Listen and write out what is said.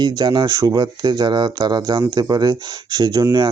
জানার সুবাদে যারা তারা জানতে পারে, সেজন্য।